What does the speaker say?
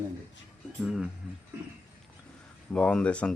బాగుంది.